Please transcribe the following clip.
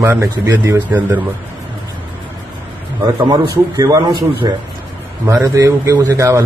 માર નાખી 2 દિવસની અંદરમાં. હવે તમારું શું કહેવાનું શું છે? મારે તો એવું કેવું છે કે આવા.